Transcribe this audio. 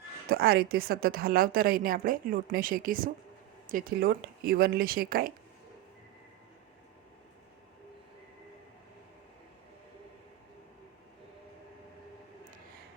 તો આ રીતે સતત હલાવતા રહીને આપણે લોટને શેકીશું, જેથી લોટ ઇવનલી શેકાય.